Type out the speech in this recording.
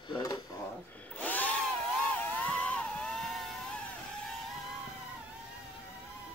That's awesome.